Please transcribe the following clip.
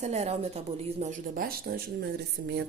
Acelerar o metabolismo, ajuda bastante no emagrecimento.